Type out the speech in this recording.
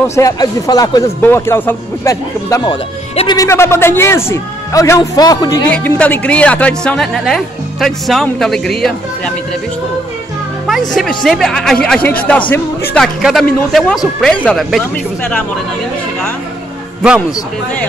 Você de falar coisas boas aqui lá no Salão Campos da Moda. E primeiro, minha Denise, hoje é um foco de muita alegria, a tradição, né? Tradição, muita alegria. Você já me entrevistou. Mas sempre a gente dá sempre um destaque, cada minuto é uma surpresa, né? Vamos esperar a Morena Lima chegar? Vamos.